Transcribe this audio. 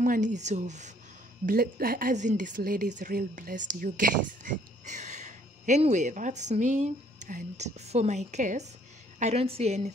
Someone is of, as in this lady is real blessed, you guys. Anyway, that's me. And for my case, I don't see anything.